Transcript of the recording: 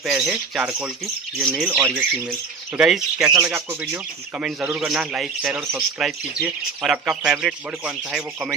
Pair है charcoal की, ये मेल और ये फीमेल। तो गाइस कैसा लगा आपको वीडियो कमेंट ज़रूर करना, लाइक शेयर और सब्सक्राइब कीजिए। और आपका फेवरेट बर्ड कौन सा है वो कमेंट।